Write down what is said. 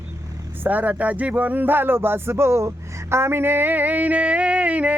সারাটা জীবন ভালোবাসবো আমি নেই নেই।